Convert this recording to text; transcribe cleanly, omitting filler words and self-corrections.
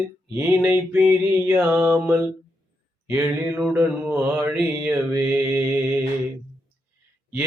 இணை பிரியாமல் எழிலுடன் வாழியவே.